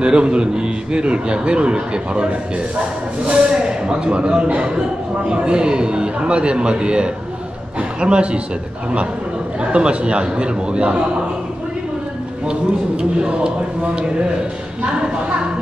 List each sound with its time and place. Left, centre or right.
0.0 s a man's voice: right
9.6 s a man's voice: right
12.4 s a man's voice: right